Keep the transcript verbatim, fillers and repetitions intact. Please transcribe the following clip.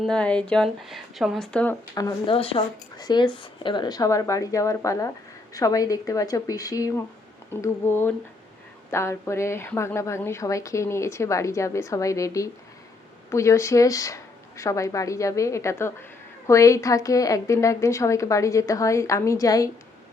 আয়োজন, সমস্ত আনন্দ সব শেষ। এবারে সবার বাড়ি যাওয়ার পালা। সবাই দেখতে পাচ্ছ, পিসি, দু বোন, তারপরে ভাগনা ভাগ্নি সবাই খেয়ে নিয়েছে, বাড়ি যাবে, সবাই রেডি। পুজো শেষ, সবাই বাড়ি যাবে। এটা তো হয়েই থাকে, একদিন না একদিন সবাইকে বাড়ি যেতে হয়। আমি যাই।